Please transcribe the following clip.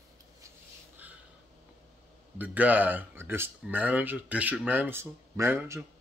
The guy, I guess manager, district manager.